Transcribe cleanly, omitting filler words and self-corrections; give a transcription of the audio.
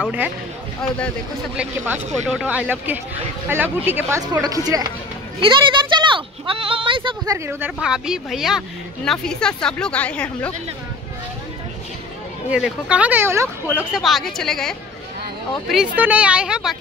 है। और उधर देखो सब लेक के पास फोटो वोटो, I love Ooty के पास फोटो खींच रहे हैं। इधर इधर चलो, मम्मा ही सब उधर गिरे, उधर भाभी भैया नफीसा सब लोग आए हैं हम लोग। ये देखो कहाँ गए वो लोग सब आगे चले गए। और प्रिंस तो नहीं आए हैं बाकी।